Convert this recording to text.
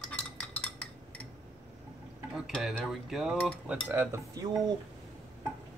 Okay, there we go. Let's add the fuel.